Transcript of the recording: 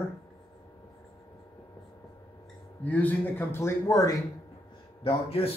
Using the complete wording. Don't just